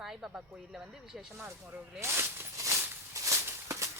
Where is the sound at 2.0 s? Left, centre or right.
Right.